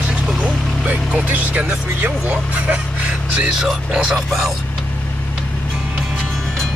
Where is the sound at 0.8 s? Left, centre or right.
Right.